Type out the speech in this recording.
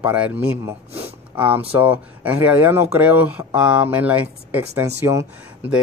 Para él mismo. So, en realidad no creo en la extensión de